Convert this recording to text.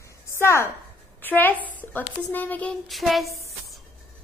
So, Tres, what's his name again? Tres.